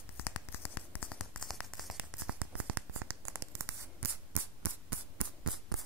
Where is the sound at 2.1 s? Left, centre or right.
Right.